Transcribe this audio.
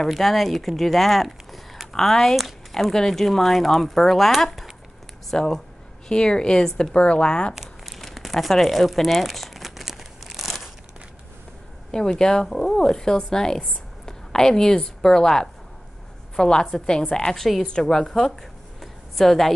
Never done it, you can do that. I am going to do mine on burlap. So here is the burlap. I thought I'd open it. There we go. Oh, it feels nice. I have used burlap for lots of things. I actually used a rug hook so that